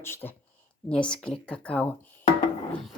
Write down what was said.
Бачите, Несклік какао.